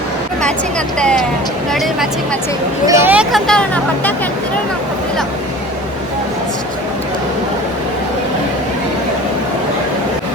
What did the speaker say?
Matching ಅಂತೆ ನೋಡಿ, matching matching. ಬೇಕಂತ ನಾ ಬಟ್ಟೆ ಕೇಳ್ತಿರೋ, ನಾನು ಕೊಟ್ಟಿಲ್ಲ.